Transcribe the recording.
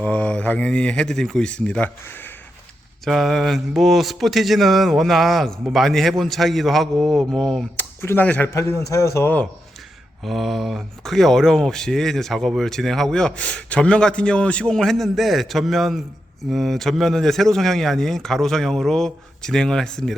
당연히 해드리고 있습니다. 자, 뭐 스포티지는 워낙 뭐 많이 해본 차이기도 하고 뭐 꾸준하게 잘 팔리는 차여서 크게 어려움 없이 이제 작업을 진행하고요. 전면 같은 경우는 시공을 했는데 전면은 이제 세로 성형이 아닌 가로 성형으로 진행을 했습니다.